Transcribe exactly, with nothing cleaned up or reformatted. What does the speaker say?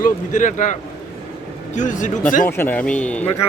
ভিতরে একটা কি হয়েছে ঢুকছে। না, সমস্যা নাই, আমি। আমার।